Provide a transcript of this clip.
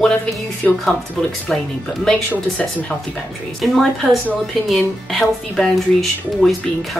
Whatever you feel comfortable explaining, but make sure to set some healthy boundaries. In my personal opinion, healthy boundaries should always be encouraged.